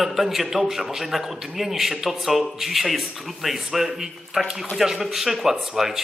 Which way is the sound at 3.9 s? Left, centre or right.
Centre.